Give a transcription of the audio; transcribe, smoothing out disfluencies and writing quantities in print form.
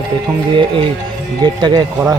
পেখম দিয়ে এই গেটটাকে করা।